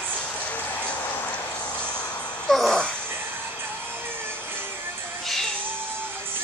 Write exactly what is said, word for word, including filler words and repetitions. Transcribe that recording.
Ugh.